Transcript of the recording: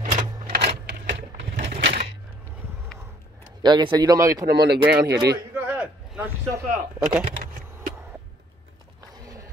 Like I said, you don't mind me putting them on the ground here, do you? You go ahead. Knock yourself out. Okay.